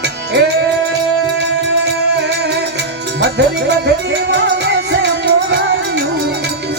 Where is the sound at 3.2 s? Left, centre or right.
Right.